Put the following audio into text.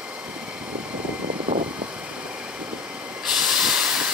(no speech)